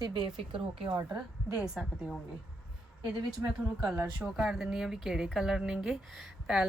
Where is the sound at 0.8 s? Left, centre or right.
Right.